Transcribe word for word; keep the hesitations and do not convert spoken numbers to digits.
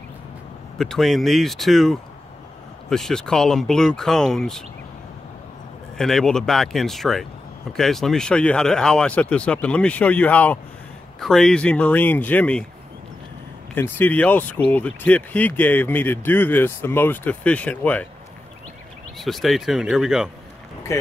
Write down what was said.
between these two, let's just call them blue cones, and able to back in straight. Okay, so let me show you how to, how I set this up, and let me show you how crazy Marine Jimmy in C D L school, the tip he gave me to do this the most efficient way. So stay tuned, here we go. Okay,